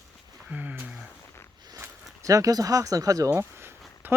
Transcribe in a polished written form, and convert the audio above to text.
제가 계속 하악성 하죠.